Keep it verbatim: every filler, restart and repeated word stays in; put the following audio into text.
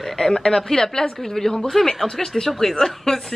Elle, elle m'a pris la place que je devais lui rembourser, mais en tout cas j'étais surprise aussi.